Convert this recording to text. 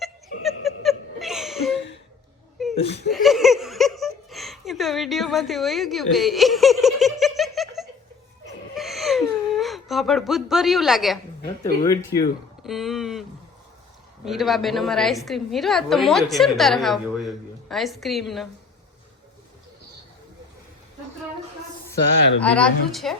એ તો વિડીયો માંથી વયું ગયું બે. ભાભડ ભૂત ભર્યું લાગે. હા, તો ઉઠ્યું. હીરવા બેન અમારા આઈસ્ક્રીમ. હીરવા તો મોજ છે ને તારે હાવ. વયો ગયો. આઈસ્ક્રીમ નો. સારું. આ રાધુ છે.